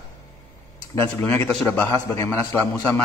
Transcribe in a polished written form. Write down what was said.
Dan sebelumnya kita sudah bahas bagaimana setelah Musa